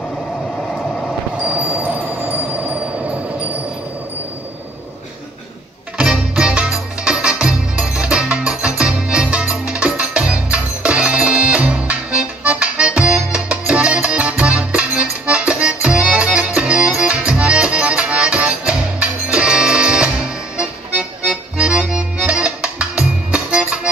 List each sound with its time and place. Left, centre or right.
5.9 s music: centre
20.5 s accordion: centre